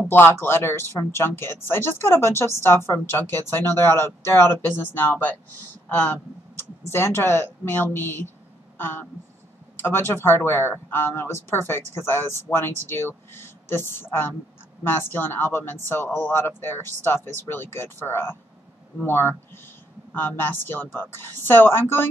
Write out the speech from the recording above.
Block letters from Junkits. I just got a bunch of stuff from Junkits. I know they're out of business now, but Zandra mailed me a bunch of hardware. It was perfect because I was wanting to do this masculine album, and so a lot of their stuff is really good for a more masculine book. So I'm going